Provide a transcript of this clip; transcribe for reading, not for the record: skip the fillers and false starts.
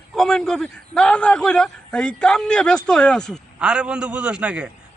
Comment করবি, না না কইরা এই কাম নিয়ে ব্যস্ত হয়ে আছিস। আরে বন্ধু, বুঝোস না কে?